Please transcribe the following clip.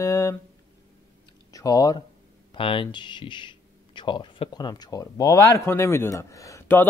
4 5 6 4، فکر کنم 4، باور کن نمی‌دونم.